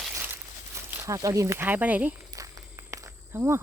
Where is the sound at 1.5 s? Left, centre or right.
Right.